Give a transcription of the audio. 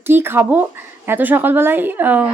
কি খাবো এত সকালবেলায়?